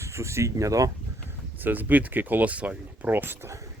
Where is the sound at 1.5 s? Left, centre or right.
Right.